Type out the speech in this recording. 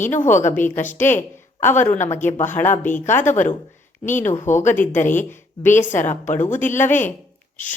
ನೀನು ಹೋಗಬೇಕಷ್ಟೇ. ಅವರು ನಮಗೆ ಬಹಳ ಬೇಕಾದವರು. ನೀನು ಹೋಗದಿದ್ದರೆ ಬೇಸರ ಪಡುವುದಿಲ್ಲವೇ?